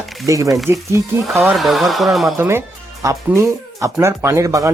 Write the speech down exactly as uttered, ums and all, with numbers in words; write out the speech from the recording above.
দেখবেন যে কি কি খাবার ব্যবহার করার মাধ্যমে আপনি আপনার পানের বাগান।